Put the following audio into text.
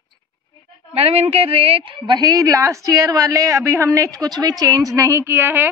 Madam इनके rate वही last year वाले, अभी हमने कुछ भी चेंज नहीं किया है।